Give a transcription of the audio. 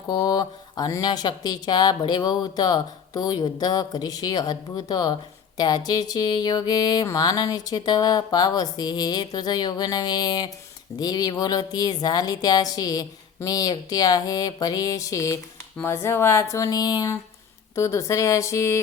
नको. अन्य शक्तीच्या बळे बहुत तू युद्ध करीशी अद्भुत. त्याचेची योगे मान निश्चित पावसी हे तुझ योग नव्हे. देवी बोलती झाली त्याशी, मी एकटी आहे परियेशी, मज वाचुनी तू दुसऱ्याशी.